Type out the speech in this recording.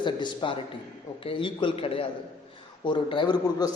A disparity, okay, equal கிடையாது. ஒரு driver கொடுக்குற.